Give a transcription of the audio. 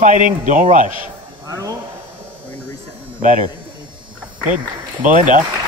Fighting, don't rush. Better. Good. Belinda.